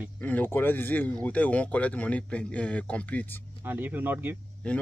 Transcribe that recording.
You collect, you go tell you wan collect money complete. And if you not give? You.